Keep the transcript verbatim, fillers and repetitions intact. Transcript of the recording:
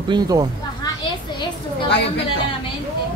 Pinto. Ajá, ese, eso estaba dándole a la mente.